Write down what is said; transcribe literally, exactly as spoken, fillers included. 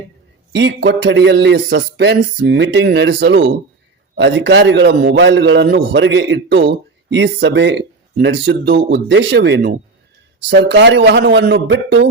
ಈ ಕೊಠಡಿಯಲ್ಲಿ suspense meeting ನಡೆಸಲು ಅಧಿಕಾರಿಗಳ ಮೊಬೈಲ್ಗಳನ್ನು ಹೊರಗೆ ಇಟ್ಟು ಈ ಸಭೆ ನಡೆಸಿದ್ದು ಉದ್ದೇಶವೇನು? ಸರ್ಕಾರಿ ವಾಹನವನ್ನು ಬಿಟ್ಟು.